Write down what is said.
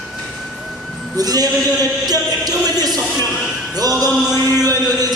ഗുരുദേവന്റെ ഏറ്റവും വലിയ സ്വപ്നം ലോകം മുഴുവൻ ഒരു.